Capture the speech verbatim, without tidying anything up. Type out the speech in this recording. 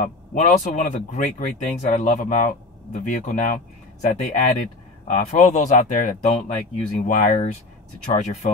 Uh, one also one of the great, great things that I love about the vehicle now is that they added, uh, for all those out there that don't like using wires to charge your phone.